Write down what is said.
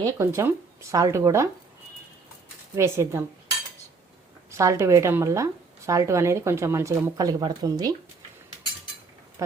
కొంచెం సాల్ట్ కూడా వేసేద్దాం. సాల్ట్ వేయటం వల్ల సాల్ట్ అనేది కొంచెం మంచిగా ముక్కలకి పడుతుంది.